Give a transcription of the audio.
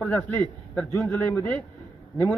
असली तर जून जुलैमध्ये निमून.